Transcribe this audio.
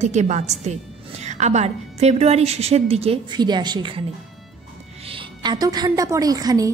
থেকে বাঁচতে। আবার ফেব্রুয়ারির শেষের দিকে ফিরে আসে এখানে। এত ঠান্ডা পড়ে এখানে।